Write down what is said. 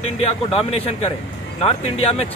India को domination करे। North India में।